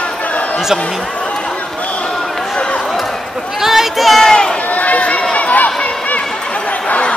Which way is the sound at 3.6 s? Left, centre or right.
Centre.